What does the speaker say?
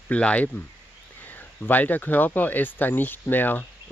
Bleiben, weil der Körper es dann nicht mehr